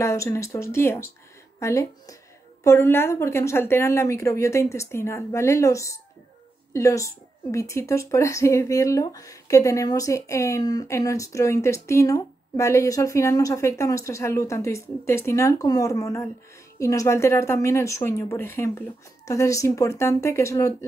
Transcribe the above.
En estos días, ¿vale? Por un lado, porque nos alteran la microbiota intestinal, ¿vale? Los bichitos, por así decirlo, que tenemos en nuestro intestino, ¿vale? Y eso al final nos afecta a nuestra salud, tanto intestinal como hormonal. Y nos va a alterar también el sueño, por ejemplo. Entonces es importante que eso lo